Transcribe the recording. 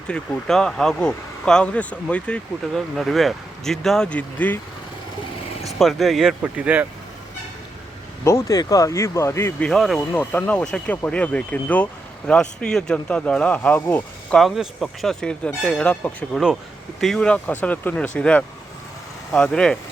ಮೈತ್ರಿಕೂಟ ಹಾಗೂ ಕಾಂಗ್ರೆಸ್ ಮೈತ್ರಿಕೂಟದ ನಡುವೆ ಜಿದ್ದಾಜಿದ್ದಿ ಸ್ಪರ್ಧೆ ಏರ್ಪಟ್ಟಿದೆ. ಬಹುತೇಕ ಈ ಬಾರಿ ಬಿಹಾರವನ್ನು ತನ್ನ ವಶಕ್ಕೆ ಪಡೆಯಬೇಕೆಂದು ರಾಷ್ಟ್ರೀಯ ಜನತಾದಳ ಹಾಗೂ ಕಾಂಗ್ರೆಸ್ ಪಕ್ಷ ಸೇರಿದಂತೆ ಎಡಪಕ್ಷಗಳು ತೀವ್ರ ಕಸರತ್ತು ನಡೆಸಿದೆ. ಆದರೆ.